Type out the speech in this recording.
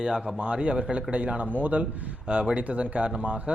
மாறி அவர்களுக்கிடையிலான மோதல் வெடித்ததன் காரணமாக.